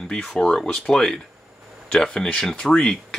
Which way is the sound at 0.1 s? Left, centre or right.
Centre.